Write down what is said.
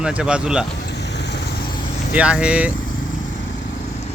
बाजूला हे आहे.